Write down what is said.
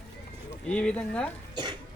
ఈ విధంగా.